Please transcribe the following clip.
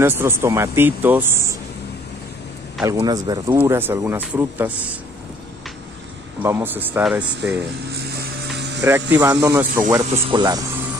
Nuestros tomatitos, algunas verduras, algunas frutas. Vamos a estar reactivando nuestro huerto escolar.